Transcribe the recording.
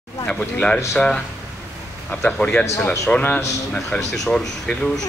Από τη Λάρισα, από τα χωριά της Ελασσόνας, να ευχαριστήσω όλους τους φίλους.